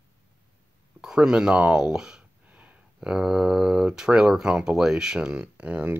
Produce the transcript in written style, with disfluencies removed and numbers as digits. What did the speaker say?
Kriminal trailer compilation, and